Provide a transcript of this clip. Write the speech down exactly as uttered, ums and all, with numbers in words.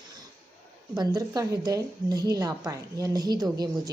बंदर का हृदय नहीं ला पाए या नहीं दोगे मुझे।